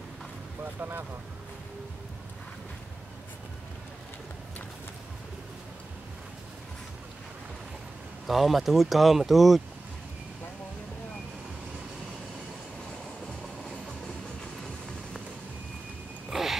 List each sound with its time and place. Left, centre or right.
0.7 s speech: right
8.3 s speech: centre
16.3 s a sound: centre